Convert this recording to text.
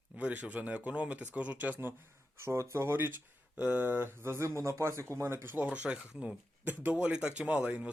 Вирішив вже не економити. Скажу чесно, що цьогоріч за зиму на пасіку в мене пішло грошей, ну, доволі так чимало.